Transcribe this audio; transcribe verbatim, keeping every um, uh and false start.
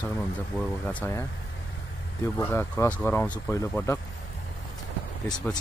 सक्नुहुन्छ बोका छ यहाँ, त्यो बोका क्रस गराउँछु पहिलो पटक, त्यसपछि।